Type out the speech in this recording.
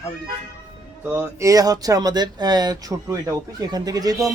তো এই হচ্ছে আমাদের ছোট্ট এটা অফিস। এখান থেকে যেহেতু।